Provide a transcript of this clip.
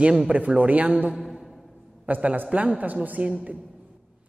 Siempre floreando, hasta las plantas lo sienten.